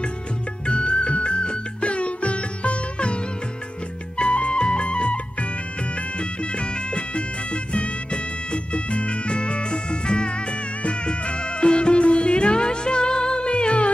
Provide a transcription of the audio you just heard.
निराशा में।